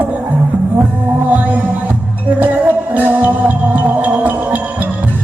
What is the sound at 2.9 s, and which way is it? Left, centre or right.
Music, right.